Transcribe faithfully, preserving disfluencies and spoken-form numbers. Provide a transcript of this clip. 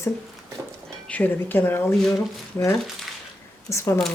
Şöyle bir kenara alıyorum ve ıspanağımı.